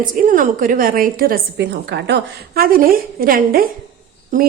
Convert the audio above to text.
ഇന്ന് നമുക്കൊരു variety recipe നോക്കാം കേട്ടോ. അതിന് രണ്ട്